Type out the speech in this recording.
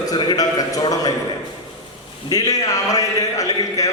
ചെറുകിട കച്ചവട മേഖലയാണ്. ഇന്ത്യയിലെ ആവറേജ് അല്ലെങ്കിൽ.